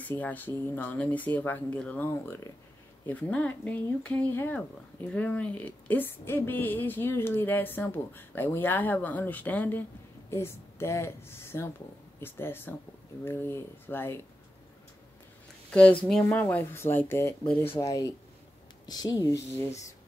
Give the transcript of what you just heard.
See how she, you know, let me see if I can get along with her. If not, then you can't have her. You feel me? It's usually that simple. Like, when y'all have an understanding, it's that simple. It's that simple. It really is. Like, 'cause me and my wife was like that, but it's like, she used to just